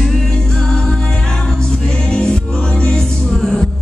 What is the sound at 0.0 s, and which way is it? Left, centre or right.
Music, centre.